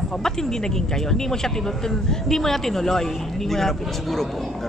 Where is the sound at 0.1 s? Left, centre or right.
Centre.